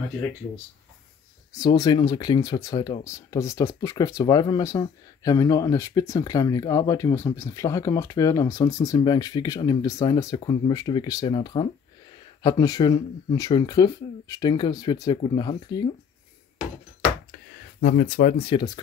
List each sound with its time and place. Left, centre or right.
1.5 s speech: centre
17.8 s speech: left; by 18.8 s centre